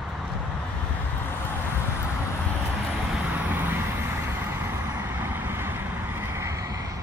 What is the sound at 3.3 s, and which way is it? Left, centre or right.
Vehicle, right.